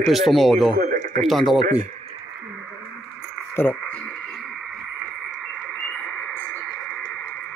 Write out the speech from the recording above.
Questo modo, portandolo qui. Però.